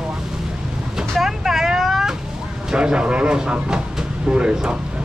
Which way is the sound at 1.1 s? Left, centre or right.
Centre.